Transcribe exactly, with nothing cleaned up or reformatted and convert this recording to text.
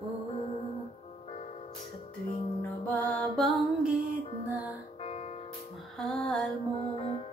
Sa tuwing nababanggit na mahal mo.